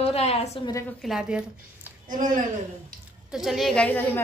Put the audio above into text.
हो रहा है आंसू, मेरे को खिला दिया था। तो चलिए गाइस अभी मैं।